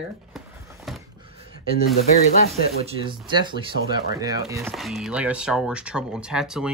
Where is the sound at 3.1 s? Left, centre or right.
Centre.